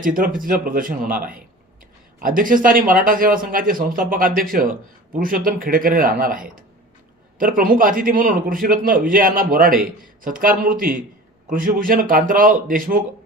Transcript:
चित्रफितीचं प्रदर्शन होणार आहे. अध्यक्षस्थानी मराठा सेवा संघाचे संस्थापक अध्यक्ष पुरुषोत्तम खेडेकर हे राहणार आहेत. तर प्रमुख अतिथी म्हणून कृषीरत्न विजय अण्णा बोराडे, सत्कार मूर्ती कृषीभूषण कांतराव देशमुख.